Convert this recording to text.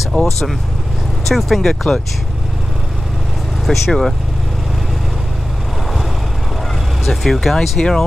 Awesome. Two-finger clutch for sure. There's a few guys here.